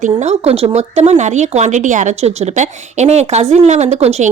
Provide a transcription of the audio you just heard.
பார்த்தீங்கன்னா கொஞ்சம் மொத்தமாக நிறைய குவான்டிட்டி அரைச்சி வச்சுருப்பேன். ஏன்னா என் கசின்லாம் வந்து கொஞ்சம்.